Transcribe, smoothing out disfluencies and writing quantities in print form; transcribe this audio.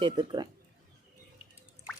சேர்த்துருக்குறேன்.